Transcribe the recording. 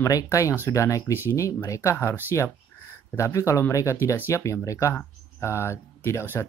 Mereka yang sudah naik di sini, mereka harus siap. Tetapi kalau mereka tidak siap, ya mereka tidak usah.